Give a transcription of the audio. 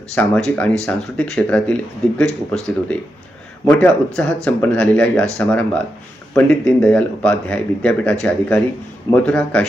सामाजिक आणि सांस्कृतिक क्षेत्रातील दिग्गज उपस्थित होते. मोठ्या उत्साहात संपन्न झालेल्या या समारंभात पंडित दीनदयाल उपाध्याय विद्यापीठाचे अधिकारी मथुरा काशी.